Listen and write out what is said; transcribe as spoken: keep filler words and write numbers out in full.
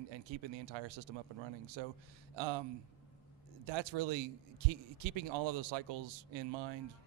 And keeping the entire system up and running. So um, that's really keep, keeping all of those cycles in mind.